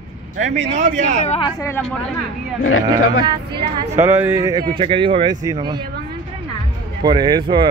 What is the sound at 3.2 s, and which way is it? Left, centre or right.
Speech, right.